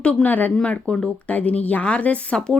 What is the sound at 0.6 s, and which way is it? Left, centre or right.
Speech, centre.